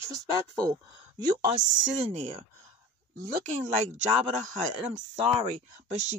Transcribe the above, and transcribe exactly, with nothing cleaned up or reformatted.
Disrespectful. You are sitting there looking like Jabba the Hutt, and I'm sorry, but she